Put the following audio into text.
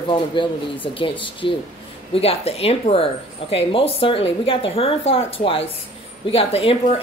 Vulnerabilities against you. We got the Emperor. Okay, most certainly. We got the Hierophant twice. We got the Emperor.